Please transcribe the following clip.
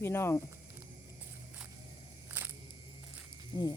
พี่น้อง นี่